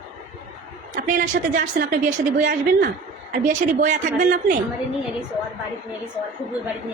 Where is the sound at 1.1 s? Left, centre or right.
Right.